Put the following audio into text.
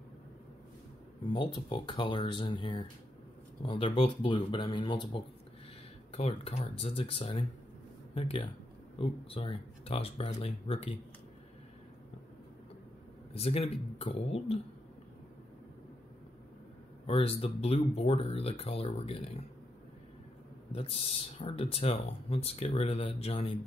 Multiple colors in here. Well, they're both blue, but I mean multiple colored cards. That's exciting. Heck yeah. Oh, sorry. Taj Bradley, rookie. Is it going to be gold? Or is the blue border the color we're getting? That's hard to tell. Let's get rid of that Johnny